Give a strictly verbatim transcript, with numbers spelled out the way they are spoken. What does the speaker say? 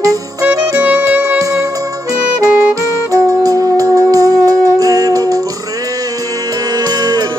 Debo correr.